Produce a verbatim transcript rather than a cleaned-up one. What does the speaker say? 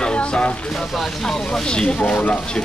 两、三、四、五、六、七。